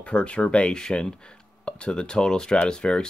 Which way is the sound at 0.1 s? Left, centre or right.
Centre.